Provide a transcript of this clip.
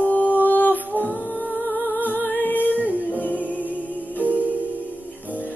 Find me.